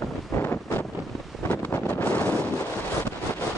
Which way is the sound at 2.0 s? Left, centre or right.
Left.